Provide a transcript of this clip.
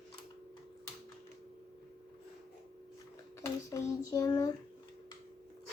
Tutaj zejdziemy.